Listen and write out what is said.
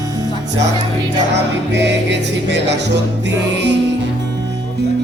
চাকরিটা আমি পেয়ে গেছি মেলা সত্যি।